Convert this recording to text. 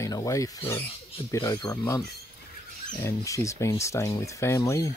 Been away for a bit over a month, and she's been staying with family.